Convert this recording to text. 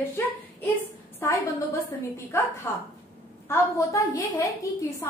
उद्देश्य इस स्थायी बंदोबस्त समिति का था। अब होता यह है कि किसान।